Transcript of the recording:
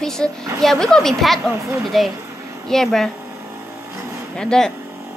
Pizza. Yeah, we're gonna be packed on food today. Yeah, bruh. I done.